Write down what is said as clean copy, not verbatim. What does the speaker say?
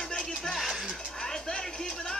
Make it fast. I'd better keep an eye.